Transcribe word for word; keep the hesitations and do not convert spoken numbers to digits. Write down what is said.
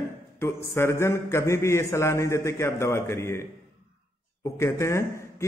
तो सर्जन कभी भी ये सलाह नहीं देते कि आप दवा करिए। वो कहते हैं कि।